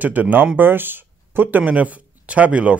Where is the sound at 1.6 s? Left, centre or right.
Right.